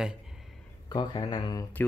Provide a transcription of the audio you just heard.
Có khả năng chứa.